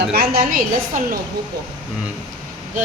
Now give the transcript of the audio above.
કાંદા નહીં, લસણનો ભૂકો.